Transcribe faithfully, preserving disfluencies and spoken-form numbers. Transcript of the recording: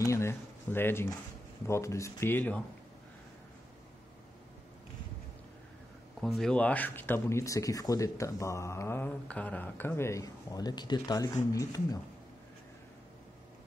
Né? L E D em volta do espelho, ó. Quando eu acho que tá bonito, isso aqui ficou detalhe. Bah, caraca, velho. Olha que detalhe bonito, meu.